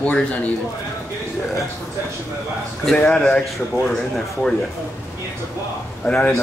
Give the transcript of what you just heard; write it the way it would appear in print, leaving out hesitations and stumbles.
Border's uneven. Yeah. Because they added an extra border in there for you. And I didn't know.